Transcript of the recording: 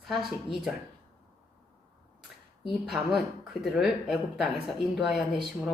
42절. 이 밤은 그들을 애굽 땅에서 인도하여 내심으로.